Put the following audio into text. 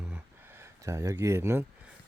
자, 여기에는